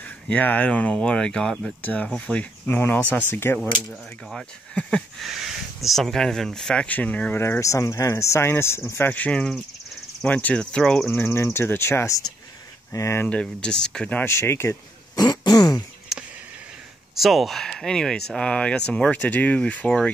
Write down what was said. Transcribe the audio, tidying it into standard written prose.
Yeah, I don't know what I got, but hopefully no one else has to get what I got. Some kind of infection or whatever, some kind of sinus infection went to the throat and then into the chest, and I just could not shake it. So anyways, I got some work to do before I